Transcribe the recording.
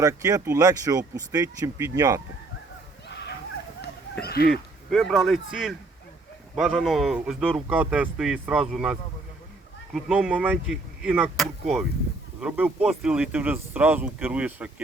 Ракету легше опустити, чим підняти. І вибрали ціль. Бажано, ось до рука у тебе стоїть зразу на крутному моменті і на куркові. Зробив постріл, і ти вже зразу керуєш ракетою.